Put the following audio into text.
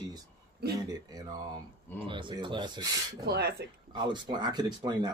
Bandit, and Classic. Classic. I'll explain. I could explain that.